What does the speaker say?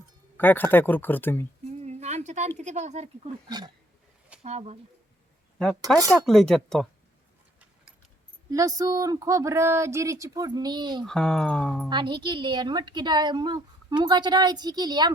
काय खाताय कुरकुर तुम्ही? आमच्यात आणते ते बघा सारखी कुरकुर. हा बघा. हा, काय टाकलंय त्यात तो? लसूण, खोबरं, जिरीची फोडणी. आणि ही केली आणि मटकी डाळ, मुगाच्या डाळीची केली.